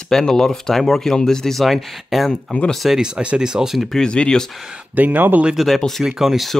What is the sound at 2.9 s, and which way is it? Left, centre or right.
Speech, centre.